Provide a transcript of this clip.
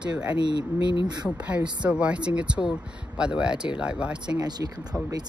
Do any meaningful posts or writing at all. By the way, I do like writing, as you can probably